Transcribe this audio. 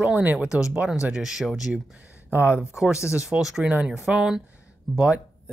Rolling it with those buttons I just showed you. Of course, this is full screen on your phone, but